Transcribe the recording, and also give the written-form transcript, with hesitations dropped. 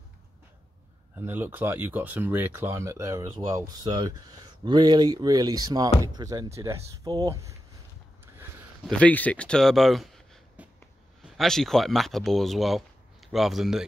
And it looks like you've got some rear climate there as well. So really, really smartly presented S4. The V6 turbo, actually quite mappable as well, rather than the